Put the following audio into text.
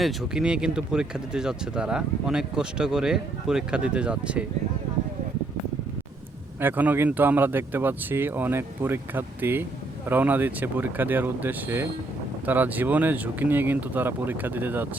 ঝুঁকি নিয়ে কিন্তু পরীক্ষা দিতে যাচ্ছে তারা, অনেক কষ্ট করে পরীক্ষা দিতে যাচ্ছে। এখনও কিন্তু আমরা দেখতে পাচ্ছি অনেক পরীক্ষার্থী রওনা দিচ্ছে পরীক্ষা দেওয়ার উদ্দেশ্যে। তারা জীবনের ঝুঁকি নিয়ে কিন্তু তারা পরীক্ষা দিতে যাচ্ছে।